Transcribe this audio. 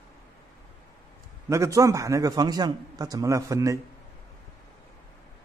那个转盘那个方向，它怎么来分呢？